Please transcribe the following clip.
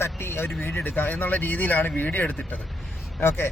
തട്ടി ഒരു വീഡിയോ എടുക്കാം എന്നുള്ള രീതിയിലാണ് വീഡിയോ എടുത്തിട്ടത്. ഓക്കെ.